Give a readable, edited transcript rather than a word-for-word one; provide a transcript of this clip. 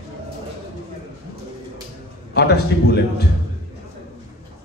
28টি bullet.